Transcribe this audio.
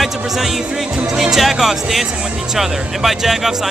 I'd like to present you three complete jagoffs dancing with each other. And by jagoffs, I